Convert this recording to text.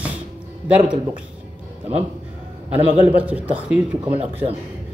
ضربة البوكس، تمام. أنا ما قال بس في التخسيس وكمال الأجسام.